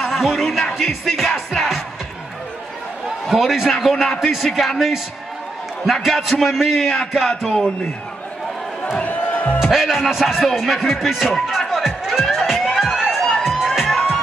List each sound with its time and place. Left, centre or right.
0.0 s music: centre
3.3 s speech: centre
6.0 s speech: centre
8.9 s music: left
9.6 s speech: centre
11.7 s music: centre